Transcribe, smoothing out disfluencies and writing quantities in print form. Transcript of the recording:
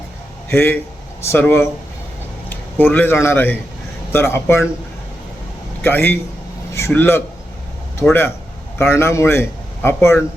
हे सर्व कोरले जाणार आहे. तर आपण काही क्षुल्लक थोड्या कारणामुळे आपण.